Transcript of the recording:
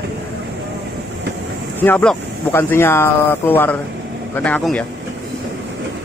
Sinyal blok, bukan sinyal keluar Lenteng Agung ya.